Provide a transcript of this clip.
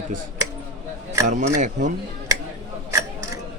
তার মানে এখন।